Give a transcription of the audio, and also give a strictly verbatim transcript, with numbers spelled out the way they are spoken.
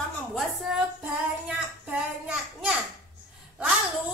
Membuat sebanyak-banyaknya. Lalu